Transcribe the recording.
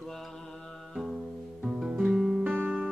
Toi.